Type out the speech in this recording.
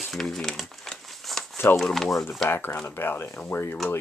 Movie and tell a little more of the background about it and where you really